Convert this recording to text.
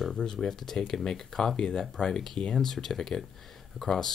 Servers, we have to take and make a copy of that private key and certificate across.